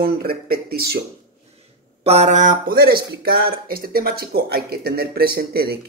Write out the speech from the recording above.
Repetición. Para poder explicar este tema, chicos, hay que tener presente de que